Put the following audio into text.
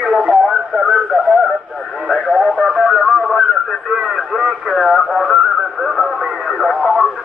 Là, pendant une semaine de temps, là. Fait qu'on va probablement avoir le CT indien qu'on a d'habitude, mais ça va pas.